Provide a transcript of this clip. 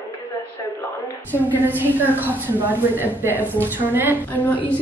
Because they're so blonde. So I'm gonna take a cotton bud with a bit of water on it. I'm not using